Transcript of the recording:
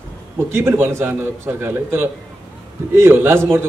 म केही पनि भन्न चाहन्न सरकारलाई, तर यही हो लाजमर्दो।